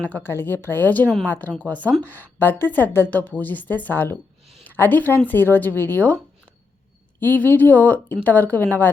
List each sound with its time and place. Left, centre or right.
0.0 s a woman's voice: left
7.2 s a woman's voice: left